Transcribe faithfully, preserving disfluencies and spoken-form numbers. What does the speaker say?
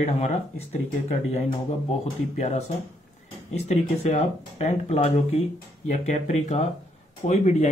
हमारा इस तरीके का डिजाइन होगा, बहुत ही प्यारा सा। इस तरीके से आप पैंट प्लाजो की या कैपरी का कोई भी डिजाइन।